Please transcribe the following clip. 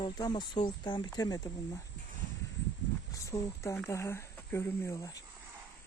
Oldu ama soğuktan bitemedi bunlar. Soğuktan daha görünmüyorlar.